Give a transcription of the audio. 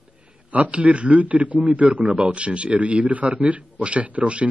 Allir hlutir gúmmíbjörgunarbátsins eru yfirfarnir og settir á sinn.